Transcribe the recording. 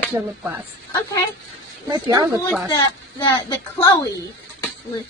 Your lip gloss. Okay. Might be our lip gloss. The Chloe lip.